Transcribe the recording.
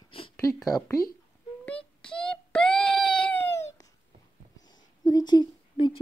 Pikapi.